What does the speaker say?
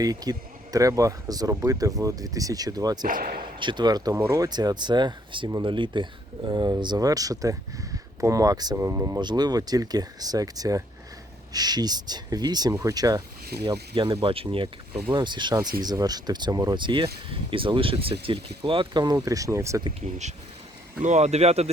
Які треба зробити в 2024 році, а це всі моноліти завершити по максимуму. Можливо, тільки секція 6-8, хоча я не бачу ніяких проблем, всі шанси її завершити в цьому році є, і залишиться тільки кладка внутрішня і все таке інше. Ну а 9.